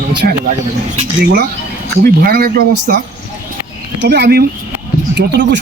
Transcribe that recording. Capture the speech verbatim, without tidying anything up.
বুঝছেন? যেগুলা খুবই ভয়ানক একটা অবস্থা। তবে আমি যতটুকু।